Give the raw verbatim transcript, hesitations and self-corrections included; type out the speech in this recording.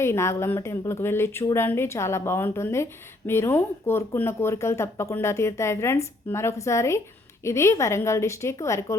ఈ నాగులమ్మ టెంపుల్కి వెళ్ళి చూడండి, చాలా బాగుంటుంది. మీరు కోరుకున్న కోరికలు తప్పకుండా తీరుతాయి ఫ్రెండ్స్. మరొకసారి ఇది వరంగల్ డిస్టిక్ వరికోల్.